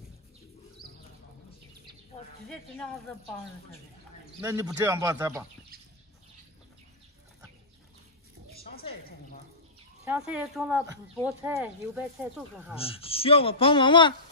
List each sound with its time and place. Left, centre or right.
2.4 s speech: centre
4.4 s speech: centre
8.7 s a sound: left
10.0 s speech: centre
12.7 s a man's voice: centre